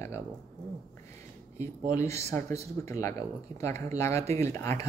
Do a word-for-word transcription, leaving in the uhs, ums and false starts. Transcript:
লাগাবো, এই পলিশ সারফেসের উপর এটা লাগাবো, কিন্তু আঠা লাগাতে গেলে আঠা।